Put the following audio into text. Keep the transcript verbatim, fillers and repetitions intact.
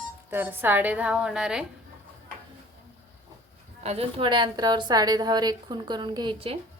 तर साडेदहा होणार आहे. अजून थोड्या अंतरावर साडेदहावर एक खून करून घ्यायचे.